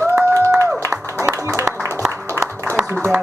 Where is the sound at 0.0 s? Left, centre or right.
Right.